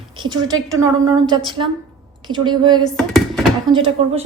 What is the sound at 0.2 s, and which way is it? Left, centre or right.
A woman's voice, centre.